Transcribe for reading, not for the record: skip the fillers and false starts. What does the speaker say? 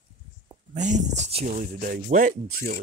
Man, it's chilly today. Wet and chilly.